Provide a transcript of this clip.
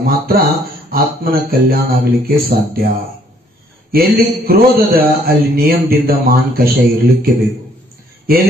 ಮಾತ್ರ ಆತ್ಮನ ಕಲ್ಯಾಣ ಆಗಲಿಕ್ಕೆ ಸಾಧ್ಯ. ಎಲ್ಲಿ ಕ್ರೋಧದ ಅಲ್ಲಿ ನಿಯಮದಿಂದ ಮಾನ್ ಕಷ ಇರಲಿಕ್ಕೆ ಬೇಕು. ಎಲ್ಲಿ.